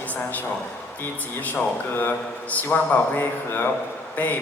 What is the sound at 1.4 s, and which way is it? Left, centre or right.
A man's voice, left.